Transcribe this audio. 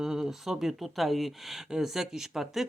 sobie tutaj z jakichś patyków.